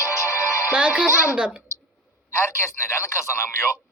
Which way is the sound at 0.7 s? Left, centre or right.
Centre.